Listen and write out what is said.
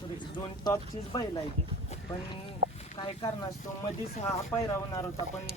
दोन टॉपचीच बैल आहे ती, पण काय कारणास्तव मध्येच हा पायरा होणार होता, पण.